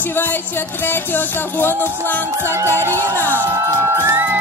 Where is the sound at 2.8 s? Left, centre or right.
Right.